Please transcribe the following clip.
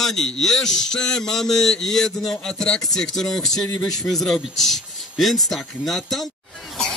Jeszcze mamy jedną atrakcję, którą chcielibyśmy zrobić. Więc tak, na tam.